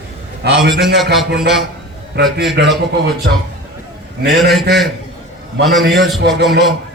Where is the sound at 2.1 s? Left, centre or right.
Right.